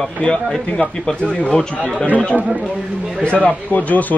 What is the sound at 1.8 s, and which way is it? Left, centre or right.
Speech, right.